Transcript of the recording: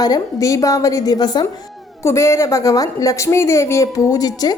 ദീപാവലി ദിവസം കുബേര ഭഗവാൻ ലക്ഷ്മി ദേവിയെ പൂജിച്ച്.